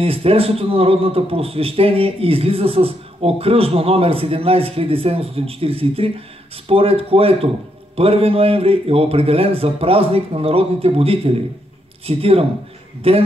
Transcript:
Министерството на народното просвещение излиза с окръжно номер 17743, според което 1 ноември е определен за празник на народните будители. Цитирам: Ден